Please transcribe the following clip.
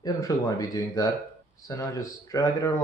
You don't really want to be doing that. So now just drag it